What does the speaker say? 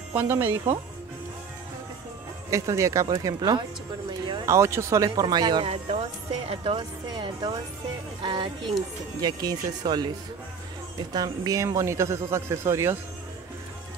¿Cuánto me dijo? Estos de acá, por ejemplo. A 8 por mayor. A 8 soles por mayor. A 12, a 12, a 12, a 15. Y a 15 soles. Están bien bonitos esos accesorios.